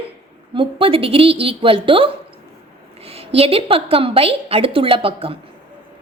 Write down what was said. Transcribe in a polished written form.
30 degree equal to எதிர்பக்கம் by அடுத்துள்ள பக்கம்.